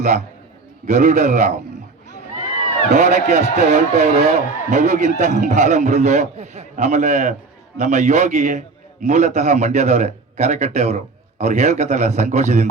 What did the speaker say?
ಗರುಡ ರಾಮ್ ನೋಡಕ್ಕೆ ಅಷ್ಟೇ ಹೊರಟವರು, ಮಗುಗಿಂತ ಬಹಳ ಮೃದು. ಆಮೇಲೆ ನಮ್ಮ ಯೋಗಿ ಮೂಲತಃ ಮಂಡ್ಯದವರೇ, ಕಾರೆಕಟ್ಟೆಯವರು. ಅವ್ರು ಹೇಳ್ಕತ್ತಲ್ಲ ಸಂಕೋಚದಿಂದ.